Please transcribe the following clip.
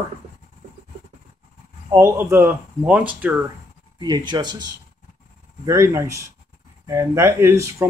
All of the monster VHSs. Very nice. And that is from